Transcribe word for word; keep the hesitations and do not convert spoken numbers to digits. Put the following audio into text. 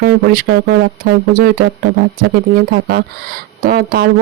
পরিষ্কার করে রাখতে হয়, বোঝোই তো একটা বাচ্চাকে নিয়ে থাকা। তো তার।